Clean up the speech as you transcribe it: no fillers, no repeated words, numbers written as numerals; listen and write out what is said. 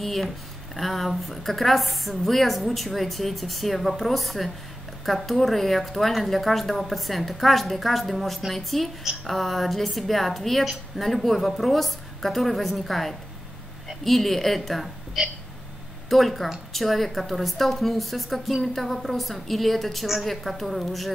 И как раз вы озвучиваете эти все вопросы, которые актуальны для каждого пациента. Каждый может найти для себя ответ на любой вопрос, который возникает. Или это только человек, который столкнулся с каким-то вопросом, или это человек, который уже